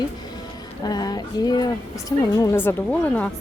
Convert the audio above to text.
І постійно, ну, незадоволена.